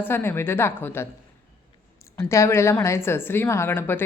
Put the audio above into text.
नैवेद्य दाखवतात. त्यावेळेला म्हणायचं, श्री महागणपती.